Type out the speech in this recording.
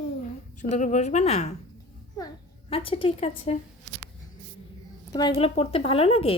সুন্দর করে বসবে না? আচ্ছা ঠিক আছে। তোমার এগুলো পড়তে ভালো লাগে?